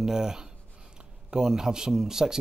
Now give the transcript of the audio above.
and have some sexy